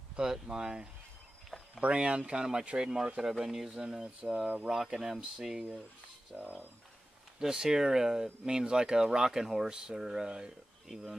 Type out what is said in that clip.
Put my brand, kind of my trademark that I've been using. It's Rockin' MC. It's this here means like a rocking horse, or even.